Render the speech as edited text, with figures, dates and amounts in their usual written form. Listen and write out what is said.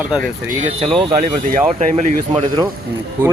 ಮಾಡ್ತಾ ಇದ್ದೇವೆ ಸರ್. ಈಗ ಚಲೋ ಗಾಳಿ ಬರ್ತದೆ. ಯಾವ ಟೈಮಲ್ಲಿ ಯೂಸ್ ಮಾಡಿದ್ರು.